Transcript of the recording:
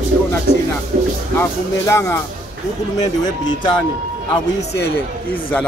Khona thina akumelanga uhulumende weBrithani abuyisele.